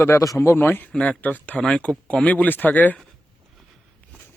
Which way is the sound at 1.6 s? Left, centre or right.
Centre.